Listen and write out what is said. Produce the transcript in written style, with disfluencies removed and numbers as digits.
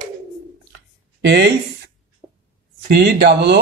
HCOO।